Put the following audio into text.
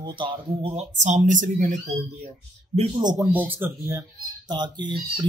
वो उतार दूँ। और सामने से भी मैंने खोल दिया है, बिल्कुल ओपन बॉक्स कर दिया है ताकि।